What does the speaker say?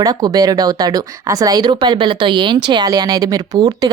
కూడా కుబేరుడు అవుతాడు. అసలు 5 రూపాయల బిళ్ళతో ఏం చేయాలి అనేది మీరు పూర్తిగా